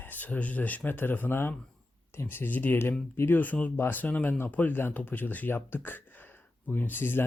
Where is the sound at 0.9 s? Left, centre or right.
Left.